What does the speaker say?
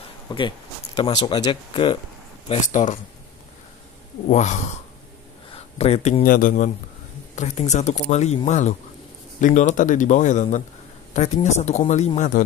Oke, kita masuk aja ke Play Store. Wow, ratingnya teman-teman, rating 1,5 loh. Link download ada di bawah ya teman-teman. Ratingnya 1,5 teman.